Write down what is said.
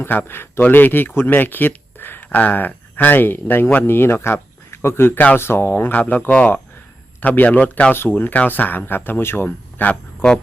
ครับ ตัวเลขที่คุณแม่คิด ให้ในงวดนี้นะครับ ก็คือ 92 ครับ แล้วก็ ทะเบียนรถ 90 93 ครับท่านผู้ชมครับก็